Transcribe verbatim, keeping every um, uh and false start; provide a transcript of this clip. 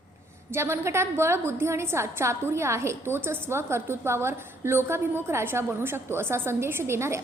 ज्या मनगटात बळ, बुद्धी आणि चा- चातुर्य आहे, तोच स्वकर्तृत्वावर लोकाभिमुख राजा बनू शकतो, असा संदेश देणाऱ्या.